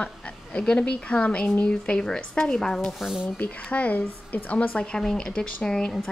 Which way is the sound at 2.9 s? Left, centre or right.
Centre.